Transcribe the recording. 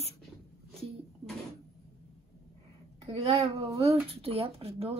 Когда я его выучу, то я продолжу.